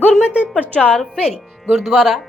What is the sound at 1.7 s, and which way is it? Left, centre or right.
Speech, centre.